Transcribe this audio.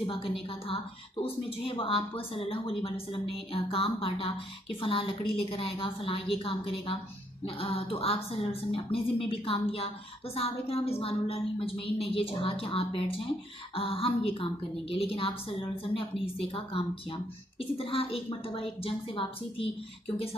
ज़िबा करने का था, तो उसमें जो है वो आप सल्लल्लाहु अलैहि वसल्लम ने काम बांटा कि फ़लाँ लकड़ी लेकर आएगा, फ़लाँ ये काम करेगा। तो आप सल्लल्लाहु अलैहि वसल्लम ने अपने ज़िम्मे भी काम लिया। तो सहाबा किराम रिज़वानुल्लाह अलैहिम अजमईन ने ये चाहा कि आप बैठ जाएँ, हम ये काम कर लेंगे, लेकिन आप सल्लल्लाहु अलैहि वसल्लम ने अपने हिस्से का काम किया। इसी तरह एक मरतबा एक जंग से वापसी थी, क्योंकि।